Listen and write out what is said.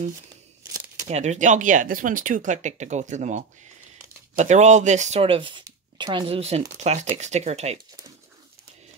Yeah, there's, oh yeah, this one's too eclectic to go through them all. But they're all this sort of translucent plastic sticker type.